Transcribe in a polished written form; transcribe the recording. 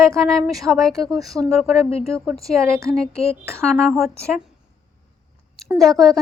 এখানে আমি সবাইকে খুব সুন্দর করে ভিডিও করছি, আর এখানে কেক খানা হচ্ছে। দেখো।